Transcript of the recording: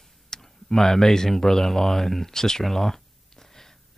My amazing brother-in-law and sister-in-law.